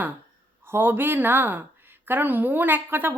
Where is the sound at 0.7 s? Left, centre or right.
Right.